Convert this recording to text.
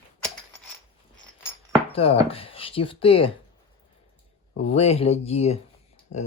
Так, штифти в вигляді.